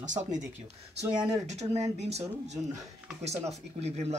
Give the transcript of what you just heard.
सक्ने देखियो। सो यहाँनिर determinant बिम्सहरू Jun equation of equilibrium.